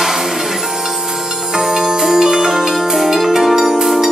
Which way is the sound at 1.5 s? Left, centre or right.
Right.